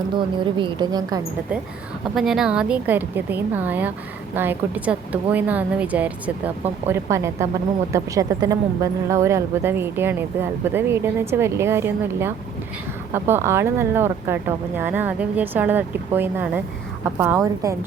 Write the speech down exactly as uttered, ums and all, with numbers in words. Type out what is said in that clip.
തോന്നിയ ഒരു വീഡിയോ ഞാൻ കണ്ടത്. അപ്പം ഞാൻ ആദ്യം കരുതിയത് ഈ നായ നായക്കുട്ടി ചത്തുപോയെന്നാണെന്ന് വിചാരിച്ചത്. അപ്പം ഒരു പനയത്താംപറമ്പ് മുത്തപ്പ ക്ഷേത്രത്തിന് മുമ്പെന്നുള്ള ഒരു അത്ഭുത വീഡിയോ ആണിത്. അത്ഭുത വീഡിയോ എന്ന് വെച്ചാൽ വലിയ കാര്യമൊന്നുമില്ല. അപ്പോൾ ആൾ നല്ല ഉറക്കാട്ടോ. അപ്പോൾ ഞാൻ ആദ്യം വിചാരിച്ച ആൾ തട്ടിപ്പോയി എന്നാണ്. അപ്പോൾ ആ ഒരു ടെൻഷൻ.